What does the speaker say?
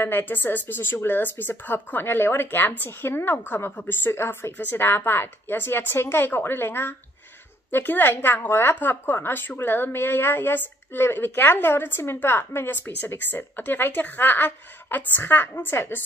At jeg sidder og spiser chokolade og spiser popcorn. Jeg laver det gerne til hende, når hun kommer på besøg og har fri fra sit arbejde. Jeg siger, jeg tænker ikke over det længere. Jeg gider ikke engang røre popcorn og chokolade mere. Jeg vil gerne lave det til mine børn, men jeg spiser det ikke selv. Og det er rigtig rart, at trangen til alt det.